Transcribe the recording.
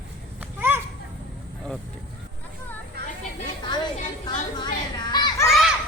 Okay.